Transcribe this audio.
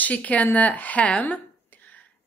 Chicken ham.